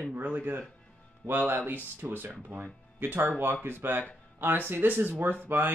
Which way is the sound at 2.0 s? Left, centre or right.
Right.